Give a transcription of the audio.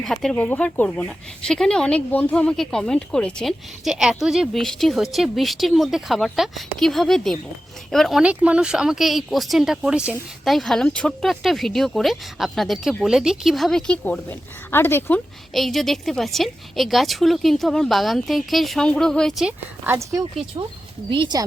ভাতের ব্যবহার করব না। সেখানে অনেক বন্ধু আমাকে কমেন্ট করেছেন যে এত যে বৃষ্টি হচ্ছে, বৃষ্টির মধ্যে খাবারটা কিভাবে দেব। এবার অনেক মানুষ আমাকে এই কোশ্চেনটা করেছেন, তাই ভাবলাম ছোট্ট একটা ভিডিও করে আপনাদেরকে বলে দিই কিভাবে কি করবেন। আর দেখুন, এই যে দেখতে পাচ্ছেন, এই গাছগুলো কিন্তু আমার বাগান থেকে সংগ্রহ হয়েছে। আজকেও কিছু বীজ।